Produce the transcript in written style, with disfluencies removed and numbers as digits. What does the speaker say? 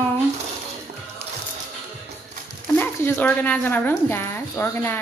I'm actually just organizing my room, guys.